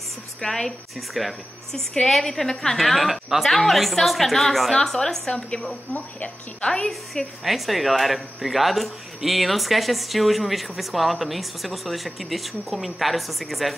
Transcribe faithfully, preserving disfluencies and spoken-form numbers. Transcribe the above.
Subscribe. Se inscreve. Se inscreve para meu canal. Dá uma Nossa, tem muito oração pra mosquito aqui, nós. Galera. Nossa, oração, porque eu vou morrer aqui. Só isso. É isso aí, galera. Obrigado. E não esquece de assistir o último vídeo que eu fiz com ela também. Se você gostou, deixa aqui, deixa um comentário se você quiser.